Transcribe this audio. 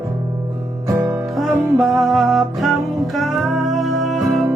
ทำบาปทำกรรม